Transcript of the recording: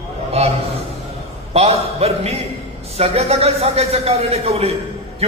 22 5. बर, मी सगळ्यांना काय सांगायचं कारण आहे कवले की.